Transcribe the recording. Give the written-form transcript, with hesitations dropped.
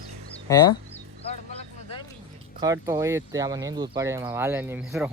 હે, ખડ તો હોય જ તે, આમાં નીંદવું જ પડે, એમાં વાલે નહીં મિત્રો.